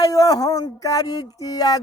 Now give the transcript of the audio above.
অহংকারী তিয়া।